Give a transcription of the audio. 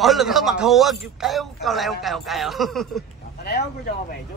Mỗi lần nó mặt thua á, kéo cao leo kèo kèo. Tao đéo có cho mày.